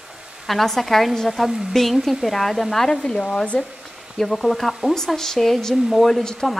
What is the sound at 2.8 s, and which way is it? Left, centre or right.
Speech, centre.